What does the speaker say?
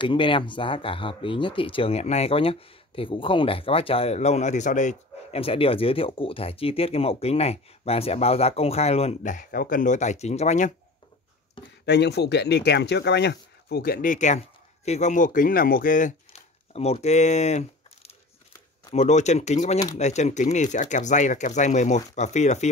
Kính bên em giá cả hợp lý nhất thị trường hiện nay các bác nhé. Thì cũng không để các bác chờ lâu nữa, thì sau đây em sẽ đi vào giới thiệu cụ thể chi tiết cái mẫu kính này và em sẽ báo giá công khai luôn để các bác cân đối tài chính các bác nhé. Đây những phụ kiện đi kèm trước các bác nhé. Phụ kiện đi kèm khi có mua kính là một đôi chân kính các bác nhé. Đây chân kính thì sẽ kẹp dây là kẹp dây 11 và phi là phi.